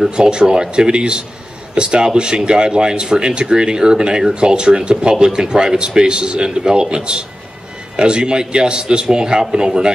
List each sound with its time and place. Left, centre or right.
0.1 s speech: right